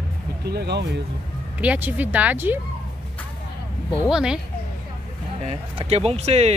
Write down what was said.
Muito legal mesmo. Criatividade boa, né? É. Aqui é bom pra você.